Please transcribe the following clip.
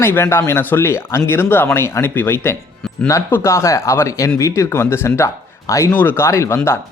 வேண்டாம் என சொல்லி அங்கிருந்து அவனை அனுப்பி வைத்தேன். நட்புக்காக அவர் என் வீட்டிற்கு வந்து சென்றார். 500 காரில் வந்தார்.